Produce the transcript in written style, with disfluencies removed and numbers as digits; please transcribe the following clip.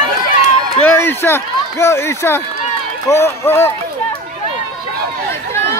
Go, Isha! Go, Isha! Oh, oh, oh.